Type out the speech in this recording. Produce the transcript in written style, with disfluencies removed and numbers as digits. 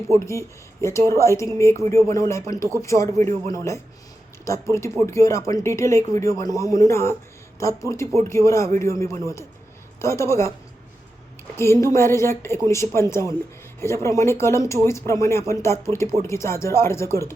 पोटगी याच्यावर I think मी एक video बनवला आहे, पण तो खूप शॉर्ट व्हिडिओ बनवला आहे. तात्पुरती पोटगीवर आपण डिटेल एक व्हिडिओ बनवा म्हणून हा तात्पुरती पोटगीवर हा व्हिडिओ मी बनवत आहे. तर आता बघा की हिंदू मॅरेज ॲक्ट 1955 ह्याच्याप्रमाणे कलम 24प्रमाणे आपण तात्पुरती पोटगीचा अर्ज करतो.